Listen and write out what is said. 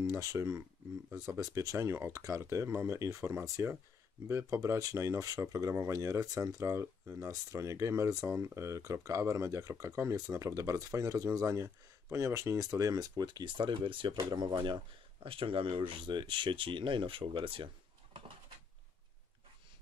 Naszym zabezpieczeniu od karty mamy informację, by pobrać najnowsze oprogramowanie RECentral na stronie gamerzone.avermedia.com. Jest to naprawdę bardzo fajne rozwiązanie, ponieważ nie instalujemy z płytki starej wersji oprogramowania, a ściągamy już z sieci najnowszą wersję.